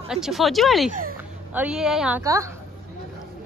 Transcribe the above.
अच्छा फौजी वाली। और ये है यहाँ का।